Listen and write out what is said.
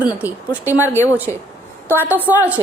નથી. પુષ્ટિમાર્ગ એવો છે. તો આ તો ફળ છે.